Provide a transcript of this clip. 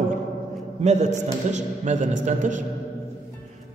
ماذا تستنتج؟ ماذا نستنتج؟